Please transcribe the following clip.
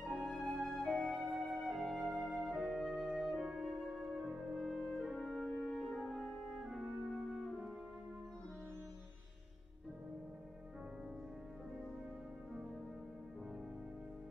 (no speech)